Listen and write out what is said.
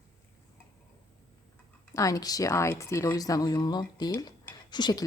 Aynı kişiye ait değil, o yüzden uyumlu değil. Şu şekilde.